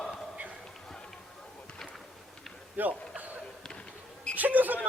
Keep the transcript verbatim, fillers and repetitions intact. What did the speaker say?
야, 신경 쓰지.